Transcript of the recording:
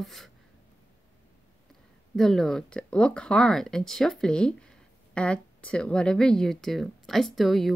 The Lord. Work hard and cheerfully at whatever you do, as though you